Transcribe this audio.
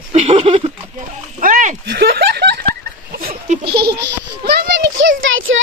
म पनि खिच्दैछु।